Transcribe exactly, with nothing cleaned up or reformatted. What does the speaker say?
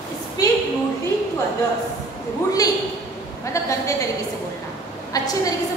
Speak rudely to others. Rudely मतलब गंदे तरीके से बोलना, अच्छे तरीके से।